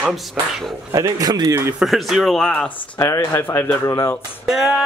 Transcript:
I'm special. I didn't come to you. You first, you were last. I already high-fived everyone else. Yeah!